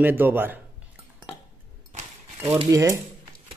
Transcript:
में 2 बार। और भी है।